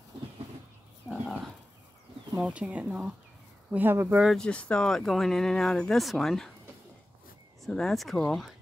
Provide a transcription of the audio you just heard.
Mulching it and all. We have a bird, just saw it going in and out of this one. So that's cool.